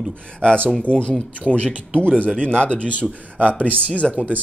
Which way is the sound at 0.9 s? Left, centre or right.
Left.